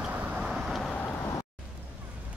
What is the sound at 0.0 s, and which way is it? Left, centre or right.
Vehicle, centre.